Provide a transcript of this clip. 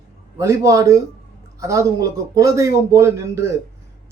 வழிபாடு, அதாவது உங்களுக்கு குலதெய்வம் போல நின்று.